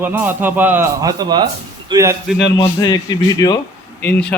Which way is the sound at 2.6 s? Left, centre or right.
Centre.